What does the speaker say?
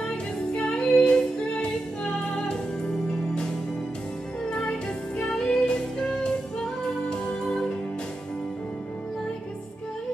Like a skyscraper, like a skyscraper, like a sky.